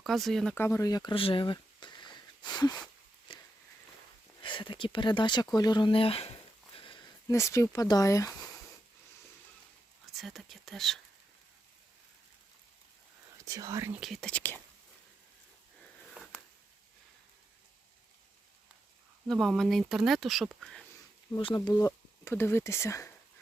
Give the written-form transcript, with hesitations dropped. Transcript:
Показує на камеру як рожеве. Все-таки передача кольору не співпадає. Оце таке теж. Ці гарні квіточки. Нема в мене інтернету, щоб можна було подивитися.